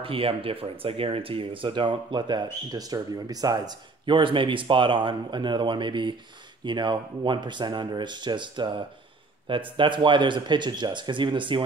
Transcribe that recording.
RPM difference, I guarantee you. So don't let that disturb you. And besides, yours may be spot on, another one may be, you know, 1% under. It's just, that's why there's a pitch adjust, because even the C1.